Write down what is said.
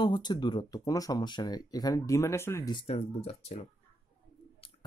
হচ্ছে দূরত্ব, কোনো সমস্যা নেই। এখানে ডি মানে আসলে ডিস্টেন্স বোঝাচ্ছিল।